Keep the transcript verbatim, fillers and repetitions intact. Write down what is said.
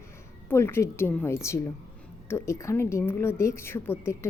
পোলট্রির ডিম হয়েছিল। তো এখানে ডিমগুলো দেখছো প্রত্যেকটা।